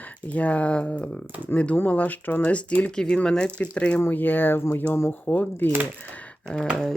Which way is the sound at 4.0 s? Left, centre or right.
Left.